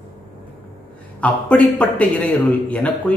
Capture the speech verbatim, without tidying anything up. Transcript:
அப்படிப்பட்ட இறையருள் எனக்குள்.